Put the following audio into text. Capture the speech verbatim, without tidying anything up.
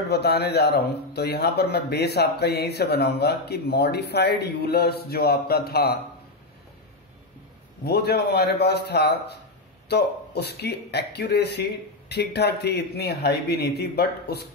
बताने जा रहा हूं। तो यहां पर मैं बेस आपका यहीं से बनाऊंगा कि मॉडिफाइड यूलर्स जो आपका था वो जब हमारे पास था तो उसकी एक्यूरेसी ठीक ठाक थी, इतनी हाई भी नहीं थी, बट उस।